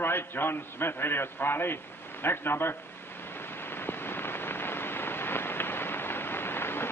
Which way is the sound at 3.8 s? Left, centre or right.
Left.